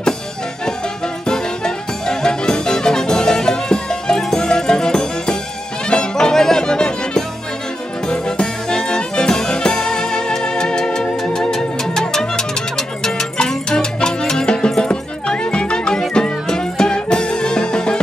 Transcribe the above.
Vamos a bailar, bebé.